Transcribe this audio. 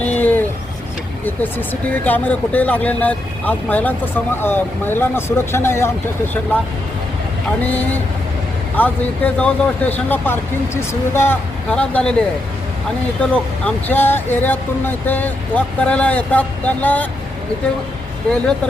आणि इथे CCTV कॅमेरे कुठेही लागलेले नाहीत. आज महिलांना सुरक्षा नाही आहे आमच्या स्टेशनला. आणि आज इथे जवळजवळ स्टेशनला पार्किंगची सुविधा खराब झालेली आहे आणि इथे लोक आमच्या एरियातून इथे वॉक करायला येतात, त्यांना इथे रेल्वे.